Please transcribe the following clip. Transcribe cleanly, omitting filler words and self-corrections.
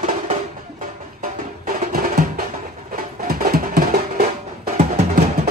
(no speech)